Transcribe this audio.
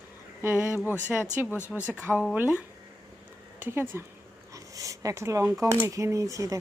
বসে আছি, বসে বসে খাবো বলে, ঠিক আছে। একটা লঙ্কাও মেখে নিয়েছি।